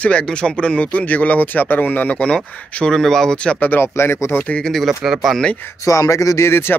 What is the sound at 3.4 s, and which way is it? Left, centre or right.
Speech, left.